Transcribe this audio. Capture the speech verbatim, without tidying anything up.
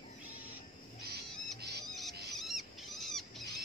(no speech)